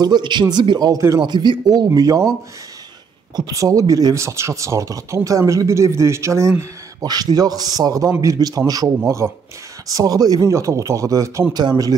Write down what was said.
Hal-hazırda ikinci bir alternativi olmayan kupçalı bir evi satışa çıxardırıq. Tam təmirli bir evdir. Gəlin başlayaq sağdan bir-bir tanış olmağa. Sağda evin yataq otağıdır. Tam təmirlidir.